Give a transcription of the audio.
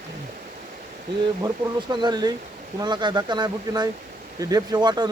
हे भरपूर नुकसान झालेले आहे. कुणाला काय धक्का नाही, बुकी नाही. हे ढेपचे वाटण.